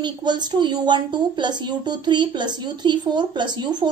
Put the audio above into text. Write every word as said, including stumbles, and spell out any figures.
Equals to U one two plus U two three plus U three four plus U four.